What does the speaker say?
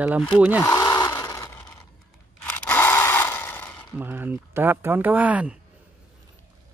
Lampunya. Mantap kawan-kawan.